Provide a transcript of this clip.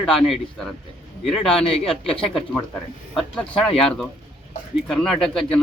ಆನೆ ಹಿಡಿಸ್ತಾರಂತೆ. ಎರಡು ಆನೆಗೆ 10 ಲಕ್ಷ ಖರ್ಚು ಮಾಡ್ತಾರೆ. 10 ಲಕ್ಷ ಯಾರ್ದು? ಈ ಕರ್ನಾಟಕ ಜನ.